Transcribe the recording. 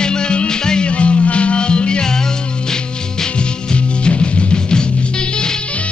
မိူင်းတႆးႁွင်ႉႁႃႁဝ်းယဝ်ႉ။